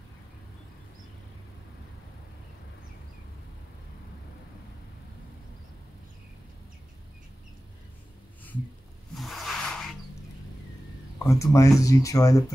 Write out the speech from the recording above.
Quanto mais a gente olha